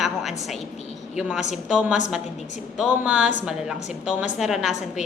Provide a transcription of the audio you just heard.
Akong anxiety. Yung mga simptomas, matinding simptomas, malalang simptomas, naranasan ko.